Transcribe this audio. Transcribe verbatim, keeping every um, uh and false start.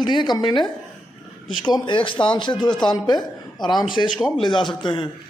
दी है कंपनी ने, जिसको हम एक स्थान से दूसरे स्थान पे आराम से इसको हम ले जा सकते हैं।